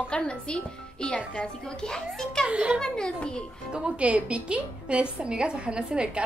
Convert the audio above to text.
Así y acá así como que, ay, sí, cambiémonos. Y como que Vicky, una de sus amigas bajándose del carro.